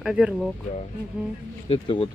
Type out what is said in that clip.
Оверлок. Да. Угу. Это вот.